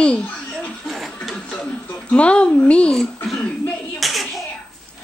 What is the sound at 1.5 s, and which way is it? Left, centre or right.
A woman's voice, centre.